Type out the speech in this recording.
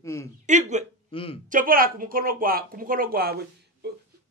Igwe. Kyobola ku mukono gwabwe.